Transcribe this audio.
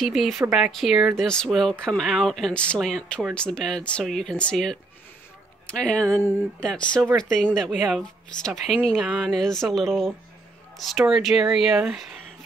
TV for back here. This will come out and slant towards the bed so you can see it. And that silver thing that we have stuff hanging on is a little storage area.